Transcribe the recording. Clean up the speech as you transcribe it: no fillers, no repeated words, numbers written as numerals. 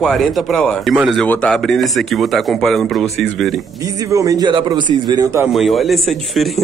40 pra lá. E, manos, eu vou tá abrindo esse aqui, vou tá comparando pra vocês verem. Visivelmente já dá pra vocês verem o tamanho. Olha essa diferença.